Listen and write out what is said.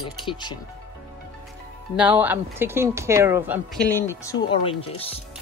Your kitchen. Now I'm taking care of, I'm peeling the two oranges.